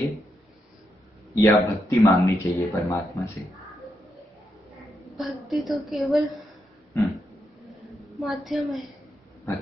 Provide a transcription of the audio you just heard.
या भक्ति मांगनी चाहिए परमात्मा से? भक्ति तो केवल माध्यम है।